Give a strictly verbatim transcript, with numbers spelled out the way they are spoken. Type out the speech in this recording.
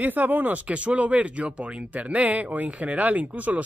diez abonos que suelo ver yo por internet o en general incluso los